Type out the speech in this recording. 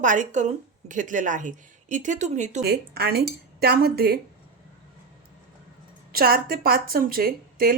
बारीक करून घेतलेला आहे. इथे तुम्ही आणि त्यामध्ये 4 ते 5 चमचे तेल.